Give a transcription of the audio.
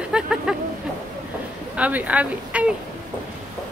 Abi, abi, abi.